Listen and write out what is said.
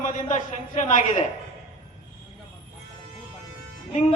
Sanction ಆಗಿದೆ.